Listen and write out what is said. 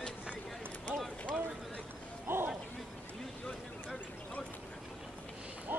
Military Academy, Unarmed Squad Regulations. Respect the community, military service and culture.